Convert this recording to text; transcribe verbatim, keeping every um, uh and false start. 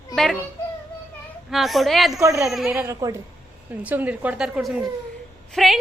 ಬೇರೆ ಹಾಂ ಕೊಡು. ಏ, ಅದು ಕೊಡ್ರಿ, ಅದ್ರಲ್ಲಿ ಏನಾದ್ರು ಕೊಡ್ರಿ. ಹ್ಞೂ, ಸುಮ್ಮನಿರಿ, ಕೊಡ್ತಾರೆ ಕೊಡು, ಸುಮ್ಮನೆ. ಫ್ರೆಂಡ್ಸ್.